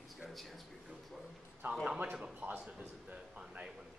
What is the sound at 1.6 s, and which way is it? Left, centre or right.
Speech, right.